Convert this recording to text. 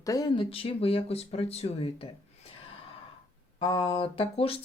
Те, над чим ви якось працюєте. А також.